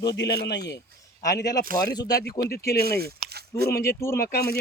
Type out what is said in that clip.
Dose दिलेला नाही आहे आणि त्याला फवारणीसुद्धा ती कोणतीच केलेली नाही. तूर म्हणजे तूर, मका म्हणजे.